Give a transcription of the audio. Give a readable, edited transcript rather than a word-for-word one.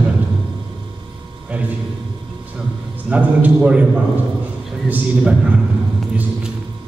Very few. So it's nothing to worry about. Let me see the background music.